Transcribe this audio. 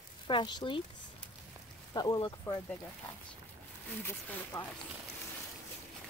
Fresh leeks, but we'll look for a bigger patch. Leave this for the forest.